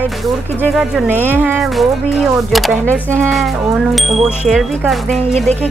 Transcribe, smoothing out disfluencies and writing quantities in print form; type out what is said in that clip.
ज़रूर कीजिएगा, जो नए हैं वो भी और जो पहले से हैं उन वो शेयर भी कर दें। ये देखें।